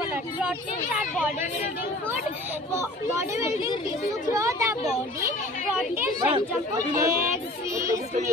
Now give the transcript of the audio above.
Proteins are bodybuilding food. Bodybuilding tissue grow the body. Proteins example egg, fish,